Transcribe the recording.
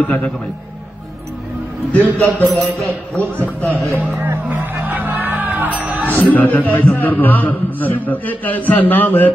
चाचा का माइक। दिल का दरवाजा खोल सकता है। चाचा का माइक अंदर दो, अंदर, अंदर, अंदर। एक ऐसा नाम है।